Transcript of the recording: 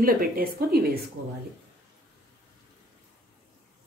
పెట్టేసుకొని వేసుకోవాలి.